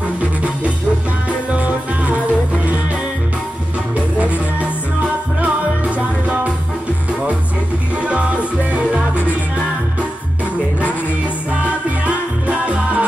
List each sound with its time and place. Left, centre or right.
1.5 s music: right
3.9 s music: right
7.9 s music: right
12.4 s music: right